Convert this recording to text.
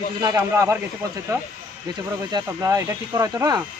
কিছুদিন আগে আমরা আবার গেছি পঞ্চায়েত, গেছে পরে কইছে তোমরা এটা ঠিক করা হতো না।